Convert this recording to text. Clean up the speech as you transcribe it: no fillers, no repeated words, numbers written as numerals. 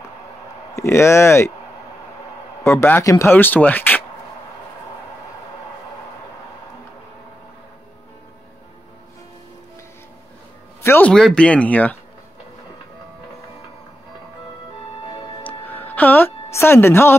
Yay. We're back in Postwick. Feels weird being here. Huh? Sand and Hop?